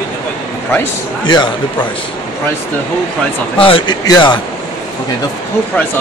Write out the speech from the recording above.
Price? Yeah, the price. The price, the whole price of it. Yeah. Okay, the whole price.